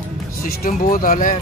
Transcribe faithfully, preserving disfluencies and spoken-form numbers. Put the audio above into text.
System बहुत आला है।